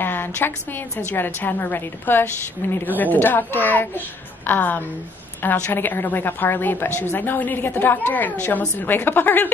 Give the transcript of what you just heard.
And checks me and says, you're at a 10, we're ready to push. We need to go get the doctor. And I was trying to get her to wake up Harley, but she was like, no, we need to get the doctor. And she almost didn't wake up Harley.